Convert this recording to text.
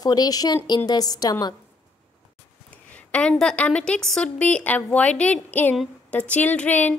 Perforation in the stomach. And the emetics should be avoided in the children.